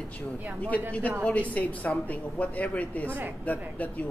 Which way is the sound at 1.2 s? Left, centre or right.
Left.